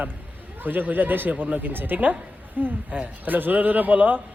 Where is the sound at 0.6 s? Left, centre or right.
Right.